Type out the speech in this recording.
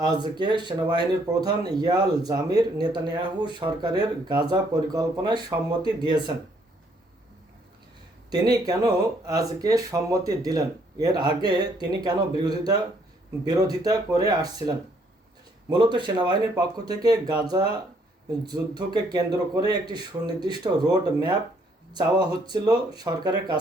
আজকে সেনাবাহিনীর প্রধান ইয়াল জামির নেতানিয়াহু সরকারের গাজা পরিকল্পনায় সম্মতি দিয়েছেন। তিনি কেন আজকে সম্মতি দিলেন? এর আগে তিনি কেন বিরোধিতা করে আসছিলেন? মূলত সেনাবাহিনীর পক্ষ থেকে গাজা যুদ্ধকে কেন্দ্র করে একটি সুনির্দিষ্ট রোড ম্যাপ চাওয়া হচ্ছিল সরকারের কাছ।